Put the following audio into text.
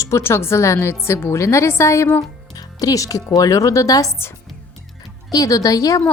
Пучок зеленої цибулі нарізаємо, трішки кольору додасть. І додаємо.